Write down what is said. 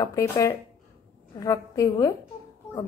कपड़े पर रखते हुए। और।